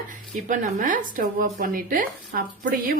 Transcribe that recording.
இப்ப நம்ம stove off பண்ணிட்டு அப்படியே.